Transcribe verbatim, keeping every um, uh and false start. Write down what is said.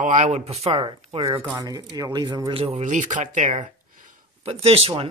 I would prefer it, where you're going to, you'll leave a little relief cut there. But this one,